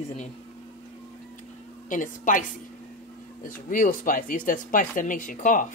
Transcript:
Seasoning. And it's spicy. It's real spicy. It's that spice that makes you cough.